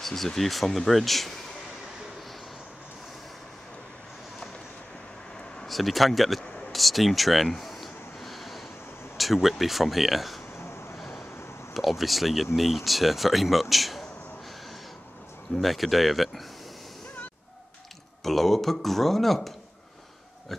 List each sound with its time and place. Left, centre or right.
0.0 s speech: centre
5.7 s speech: centre
6.7 s a sound: centre
9.1 s speech: centre
10.6 s vehicle: left
11.7 s speech: centre
15.6 s speech: centre
18.2 s speech: centre